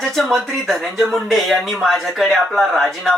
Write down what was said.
राज्याचे मंत्री धनंजय मुंडे यांनी माझ्याकडे आपला राजीनामा.